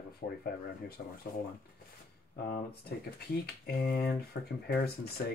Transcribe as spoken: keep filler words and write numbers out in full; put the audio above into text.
A forty-five around here somewhere, so hold on. Uh, let's take a peek, and for comparison's sake,